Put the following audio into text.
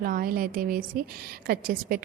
Oil అయితే వేసి cut చేసి పెట్టు.